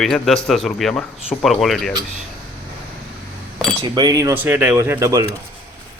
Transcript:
છે 10-10 રૂપિયામાં, super quality આવી છે. પછી બૈણીનો સેટ આવ્યો છે ડબલનો.